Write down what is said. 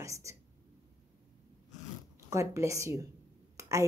God bless you. I